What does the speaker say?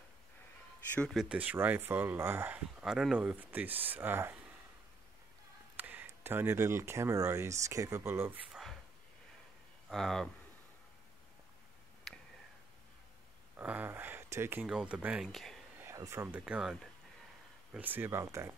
Shoot with this rifle. I don't know if this tiny little camera is capable of taking all the bang from the gun. We'll see about that.